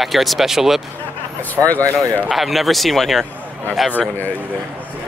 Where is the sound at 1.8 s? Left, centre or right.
Right.